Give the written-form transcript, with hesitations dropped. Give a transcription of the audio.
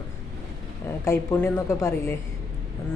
കൈപ്പുണ്യം എന്നൊക്കെ പറയില്ലേ.